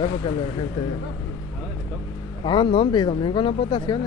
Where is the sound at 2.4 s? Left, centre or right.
Centre.